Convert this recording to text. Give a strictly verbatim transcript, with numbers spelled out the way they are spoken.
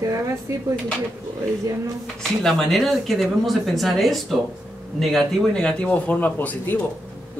Quedaba así, pues dije, pues ya no. Sí, la manera que debemos de pensar esto, negativo y negativo forma positivo.